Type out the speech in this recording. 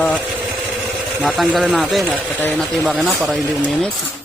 Matanggalan natin at patayin natin yung makina para hindi uminit.